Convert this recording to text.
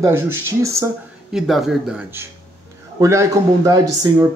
Da justiça e da verdade. Olhai com bondade, Senhor,